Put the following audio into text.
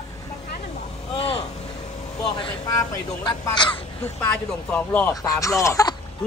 บักค้านั่นบอก เออ บอกให้ไปป่าไปดงลัดป่า อยู่ป่าอยู่ดงสองรอบสามรอบ